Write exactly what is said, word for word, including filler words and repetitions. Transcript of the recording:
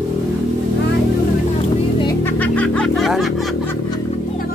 Yan.